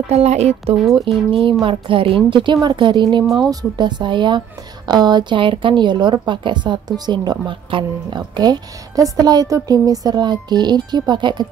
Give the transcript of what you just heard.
Setelah itu ini margarin. Jadi margarin ini mau sudah saya cairkan ya lur, pakai 1 sendok makan. Oke. Dan setelah itu dimixer lagi. Ini pakai.